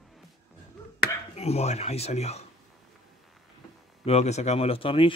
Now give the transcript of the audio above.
Bueno, ahí salió. Luego que sacamos los tornillos.